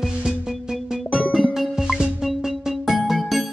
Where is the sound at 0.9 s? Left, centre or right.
Right.